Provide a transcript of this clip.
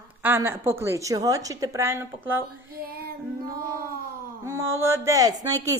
А поклич його, чи ти правильно поклав? Єнот. Молодець. На який